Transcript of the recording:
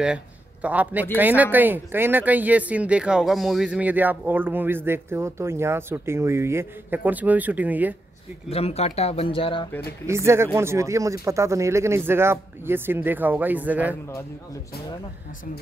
है। तो आपने कहीं ना कहीं ये सीन देखा होगा मूवीज में, यदि आप ओल्ड मूवीज देखते हो तो यहाँ शूटिंग हुई हुई है। या कौन सी मूवी शूटिंग हुई है? धर्मकांटा बंजारा। इस जगह कौन सी हुई थी ये मुझे पता तो नहीं है, लेकिन इस जगह आप ये सीन देखा होगा इस जगह।